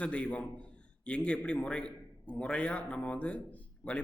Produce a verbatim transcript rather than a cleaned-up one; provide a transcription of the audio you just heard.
தெய்வம் எங்கே எப்படி முறை முறையாக நம்ம வந்து வழி.